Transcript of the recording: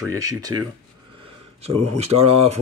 Issue 2. So we start off